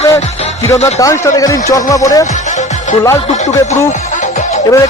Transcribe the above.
কিরণদার ডান্সটা দেখে নিন, চশমা পরে পুরো লাল টুকটুকে পুরো। এবারে।